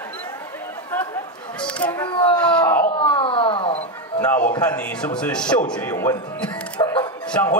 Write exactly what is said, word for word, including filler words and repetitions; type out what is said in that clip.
好香哦。好，那我看你是不是嗅觉有问题？向。